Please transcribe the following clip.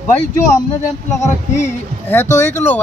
भाई जो हमने रैंप लगा रखी है तो एक लो।